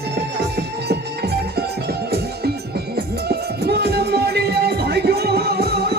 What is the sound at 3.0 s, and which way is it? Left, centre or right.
Music, right.